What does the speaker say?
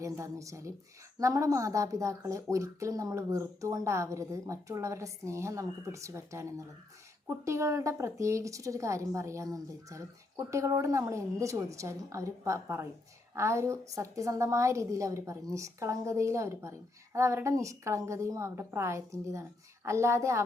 എന്താണെന്ന് വെച്ചാൽ, നമ്മുടെ മാതാപിതാക്കളെ ഒരിക്കലും നമ്മൾ വെറുത്തുകൊണ്ടാവരുത് മറ്റുള്ളവരുടെ സ്നേഹം നമുക്ക് പിടിച്ചു പറ്റാനെന്നുള്ളത്. കുട്ടികളുടെ പ്രത്യേകിച്ചിട്ടൊരു കാര്യം പറയുകയെന്നു വെച്ചാൽ, കുട്ടികളോട് നമ്മൾ എന്ത് ചോദിച്ചാലും അവർ പറയും. ആ ഒരു സത്യസന്ധമായ രീതിയിൽ അവർ പറയും, നിഷ്കളങ്കതയിൽ അവർ പറയും. അത് അവരുടെ നിഷ്കളങ്കതയും അവരുടെ പ്രായത്തിന്റേതാണ്. അല്ലാതെ.